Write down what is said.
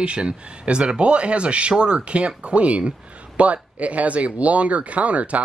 Is that a Bullet has a shorter Camp Queen, but it has a longer countertop.